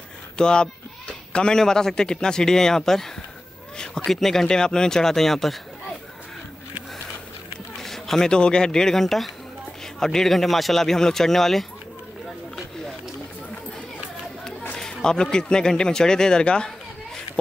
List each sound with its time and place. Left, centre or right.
0.4 s speech: centre
7.8 s speech: centre
14.8 s a man's voice: centre